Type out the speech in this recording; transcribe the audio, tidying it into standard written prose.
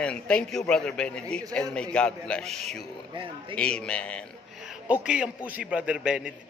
And thank you, Brother Benedict, and may God bless you. Amen. Thank you. Amen. Okay, yan po si Brother Benedict.